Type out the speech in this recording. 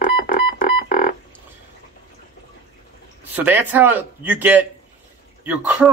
So that's how you get your current.